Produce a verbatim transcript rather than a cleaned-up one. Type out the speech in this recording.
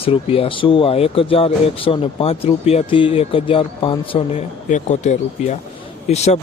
રૂપિયા. સુવા એક હજાર એકસો ને પાંચ રૂપિયાથી એક હજાર પાંચસો ને એકોતેર રૂપિયા. ઈસબ.